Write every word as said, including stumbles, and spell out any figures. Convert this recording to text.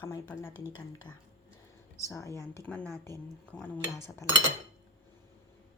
Kamay pag natinikan ka. So, ayan, tikman natin kung anong lasa talaga.